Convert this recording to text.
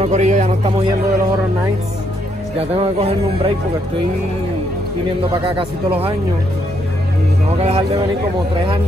Corillo, ya no estamos yendo de los Horror Nights. Ya tengo que cogerme un break porque estoy viniendo para acá casi todos los años. Y tengo que dejar de venir como 3 años.